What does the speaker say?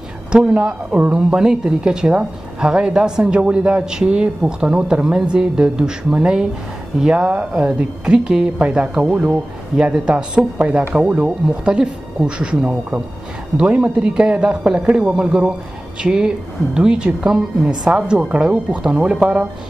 ټولو نه ړومبنۍ طریقه چې ده، هغه یې دا سنجولې ده چې پښتنو ترمنځ د دشمنۍ یا د کرکې پیدا کولو یا د تعصب پیدا کولو مختلف کوششونه وکړل. دویمه طریقه یې دا خپله کړې وه ملګرو چې دوی چې کوم نصاب جوړ کړی و پښتنو لپاره.